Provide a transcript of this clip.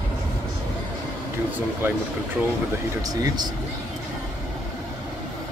Dual zone climate control with the heated seats.